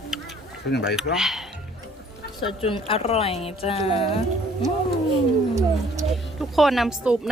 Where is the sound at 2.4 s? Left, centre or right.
Left.